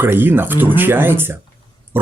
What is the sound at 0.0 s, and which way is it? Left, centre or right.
Speech, right.